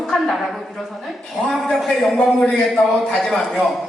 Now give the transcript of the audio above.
속한 나라로 일어서는 더 아버지 앞에 영광 돌리겠다고 다짐하며.